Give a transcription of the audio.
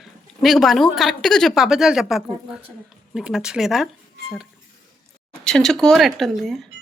నీకు బాను కరెక్ట్గా చెప్పు, అబద్ధాలు చెప్పాకు. నీకు నచ్చలేదా? సరే. చెంచు కూర ఎట్టుంది?